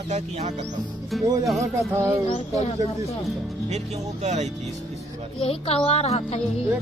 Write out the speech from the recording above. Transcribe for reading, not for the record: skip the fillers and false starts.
का कि यहाँ का था? वो यहाँ का था, जगदीशपुर का। फिर क्यों वो कह रही थी इस बारे में? यही कहवा रहा था, यही।